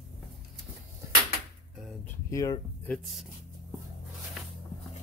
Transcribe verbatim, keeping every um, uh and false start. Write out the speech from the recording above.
And here it's.